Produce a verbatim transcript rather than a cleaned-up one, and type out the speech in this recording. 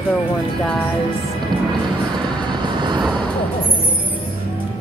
Another one, guys.